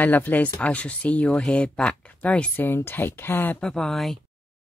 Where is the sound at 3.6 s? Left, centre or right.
Centre.